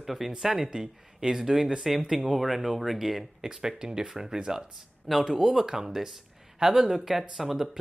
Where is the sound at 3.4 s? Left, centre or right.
Centre.